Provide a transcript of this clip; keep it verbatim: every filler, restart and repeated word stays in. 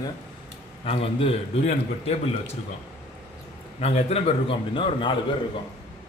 நாங்கள் வந்து டுரியான் இப்போ டேபிளில் வச்சுருக்கோம். நாங்கள் எத்தனை பேர் இருக்கோம் அப்படின்னா ஒரு நாலு பேர் இருக்கோம்.